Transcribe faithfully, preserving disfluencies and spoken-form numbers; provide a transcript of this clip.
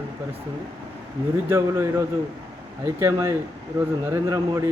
పరిస్థితుంది. నిరుద్యోగులు ఈరోజు ఐక్యమై ఈరోజు నరేంద్ర మోడీ.